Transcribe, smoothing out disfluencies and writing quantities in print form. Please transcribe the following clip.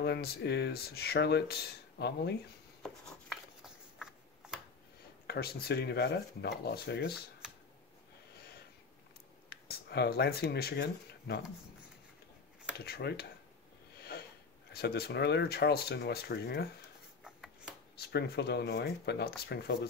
Islands is Charlotte Amalie. Carson City, Nevada, not Las Vegas. Lansing, Michigan, not Detroit. I said this one earlier. Charleston, West Virginia. Springfield, Illinois, but not the Springfield.